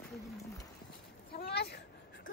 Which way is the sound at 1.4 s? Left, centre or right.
Left.